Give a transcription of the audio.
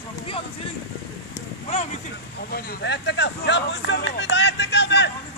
Bir adım senin. Bravo Metin. Ayakta kal. Ya pozisyon bitmedi, ayakta kal be.